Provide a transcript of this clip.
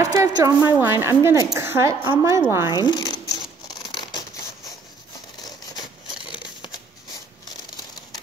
After I've drawn my line, I'm going to cut on my line.